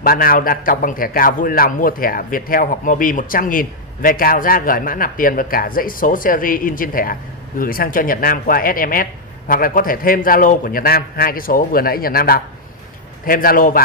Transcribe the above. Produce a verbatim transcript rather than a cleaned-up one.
Bạn nào đặt cọc bằng thẻ cào vui lòng mua thẻ Viettel hoặc Mobi một trăm nghìn, về cào ra gửi mã nạp tiền và cả dãy số series in trên thẻ gửi sang cho Nhật Nam qua ét em ét, hoặc là có thể thêm Zalo của Nhật Nam, hai cái số vừa nãy Nhật Nam đọc, thêm Zalo vào.